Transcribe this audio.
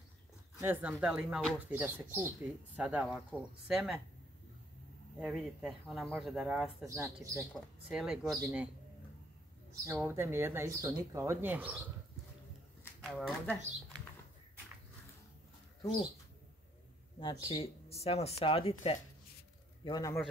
Ne znam da li ima uopšte da se kupi sada ovako seme. Evo vidite, ona može da raste, znači preko cele godine. Evo ovde mi je jedna isto nikla od nje. Evo je ovde. Tu. Znači, samo sadite i ona može.